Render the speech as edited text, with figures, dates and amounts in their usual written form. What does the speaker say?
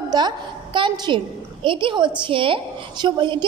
The country. এটি হচ্ছে।